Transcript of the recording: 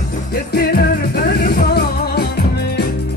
Kestiler fermanı.